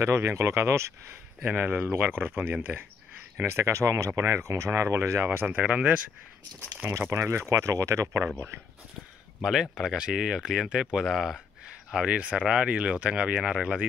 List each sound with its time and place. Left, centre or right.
0.0 s speech: right
1.4 s speech: right
5.2 s speech: right
6.9 s speech: right
9.4 s speech: centre
11.9 s speech: centre